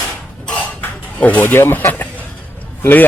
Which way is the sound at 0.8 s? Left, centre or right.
Left.